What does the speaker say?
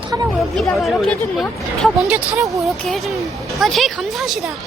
타라고 여기다가 이렇게 해줬네요. 저 먼저 타라고 이렇게 해준. 아, 되게 감사하시다.